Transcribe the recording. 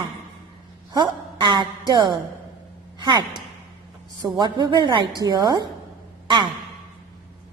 H, A, T, hat. So what we will write here? A.